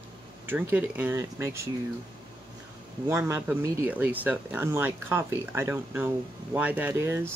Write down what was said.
Drink it and it makes you warm up immediately. So unlike coffee, I don't know why that is.